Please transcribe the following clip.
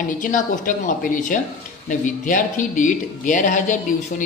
નીચેના કોષ્ટકમાં આપેલી છે અને વિદ્યાર્થી દીઠ ગેરહાજર દિવસોની.